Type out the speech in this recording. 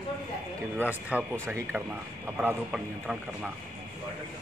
कि व्यवस्था को सही करना, अपराधों पर नियंत्रण करना।